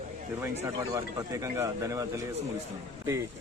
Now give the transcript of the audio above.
నిర్వహించినటువంటి వారికి ప్రత్యేకంగా ధన్యవాదాలు తెలియజేస్తూ ముగిస్తున్నాను.